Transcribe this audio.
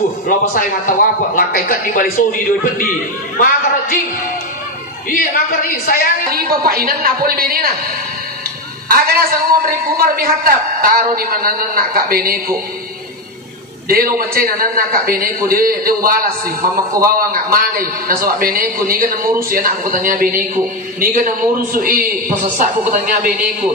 Lo pasai mattawafa, lakkai keddi bali sodi doi peddi. Maka rejjing. Iya, maka rejjing. Sayangi Khalifah, Pak, inanna pole benena. Aga naseng Umar bin Khattab, taroni mananna ka beneku. De lo macai nananna ka beneku, de ubalasi, mammakko bawang magai, nasaba beneku, niga namurusi anakku ko tania beneku, niga namurusu i pasessakku ko tania beneku.